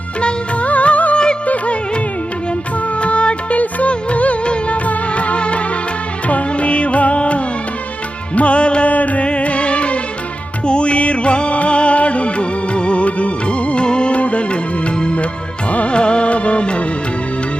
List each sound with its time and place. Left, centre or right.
0.2 s music of bollywood: left
0.7 s music: left
3.0 s music: left